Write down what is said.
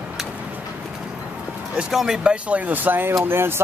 It's going to be basically the same on the inside.